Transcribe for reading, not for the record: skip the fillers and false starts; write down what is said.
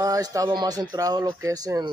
Ha estado más centrado lo que es en